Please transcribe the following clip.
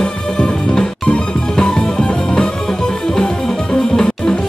(no speech)